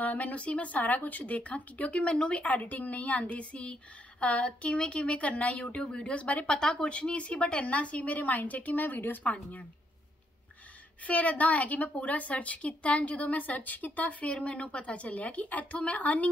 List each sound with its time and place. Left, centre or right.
0.0 s a woman's voice: left
9.2 s a woman's voice: left
11.1 s a woman's voice: left